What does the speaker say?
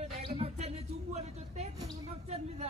Để cái lau chân cho chú mua cho Tết lau chân bây giờ.